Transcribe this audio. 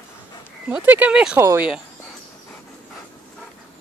Moet ik hem weggooien?